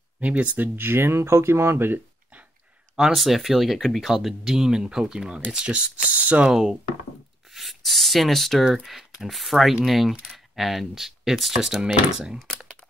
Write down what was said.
Maybe it's the Djinn Pokemon, but honestly, I feel like it could be called the Demon Pokemon. It's just so sinister and frightening, and it's just amazing.